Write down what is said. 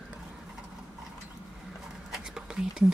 He's probably eating.